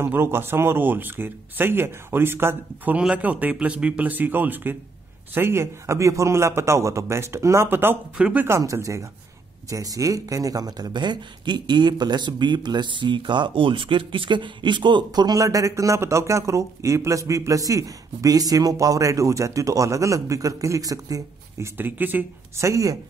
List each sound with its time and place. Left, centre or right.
0.0 s speech: right
3.0 s a man's voice: centre
8.2 s speech: centre
8.5 s a man's voice: right
15.0 s speech: right
21.7 s speech: right
22.6 s speech: right